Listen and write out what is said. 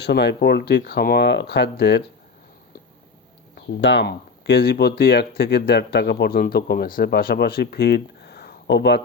Poultry খাদ্যের দাম KG প্রতি 1 থেকে 1.5 টাকা পর্যন্ত কমেছে। পাশাপাশি ফিড ও।